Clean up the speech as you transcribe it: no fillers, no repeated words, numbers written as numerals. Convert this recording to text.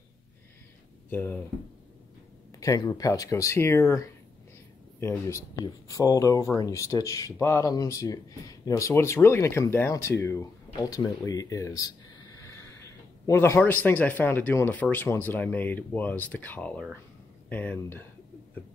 The kangaroo pouch goes here. You fold over and you stitch the bottoms. So what it's really going to come down to ultimately is one of the hardest things I found to do on the first ones that I made was the collar and the